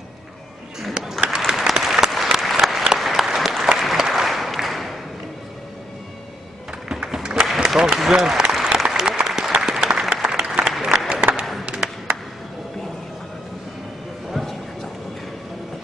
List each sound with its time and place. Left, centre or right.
1.2 s applause: centre
1.5 s applause: centre
6.9 s a sound: centre
7.4 s applause: centre
11.6 s music: centre
14.3 s a sound: centre